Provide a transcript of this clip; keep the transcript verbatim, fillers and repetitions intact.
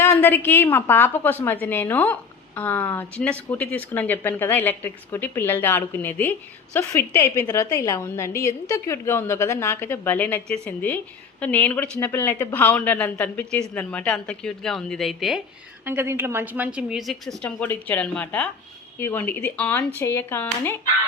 అందరికీ మా పాప కోసం అయితే నేను ఆ, చిన్న స్కూటీ తీసుకున్నాను చెప్పాను కదా, ఎలక్ట్రిక్ స్కూటీ, పిల్లలది ఆడుకునేది. సో ఫిట్ అయిపోయిన తర్వాత ఇలా ఉందండి. ఎంత క్యూట్గా ఉందో కదా, నాకైతే భలే నచ్చేసింది. సో నేను కూడా చిన్నపిల్లలు అయితే బాగుండాను అంత అనిపించేసింది అనమాట, అంత క్యూట్గా ఉంది ఇదైతే. ఇంకా దీంట్లో మంచి మంచి మ్యూజిక్ సిస్టమ్ కూడా ఇచ్చాడనమాట. ఇదిగోండి, ఇది ఆన్ చేయగానే.